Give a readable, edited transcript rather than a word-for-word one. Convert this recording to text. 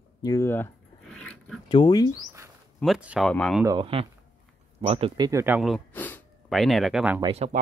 Như chuối, mít, sòi, mận đồ ha. Bỏ trực tiếp vô trong luôn. Bẫy này là cái bàn bẫy sóc bông.